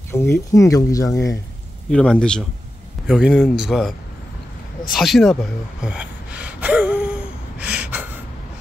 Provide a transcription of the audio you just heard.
홈 경기장에 이러면 안 되죠. 여기는 누가 사시나 봐요.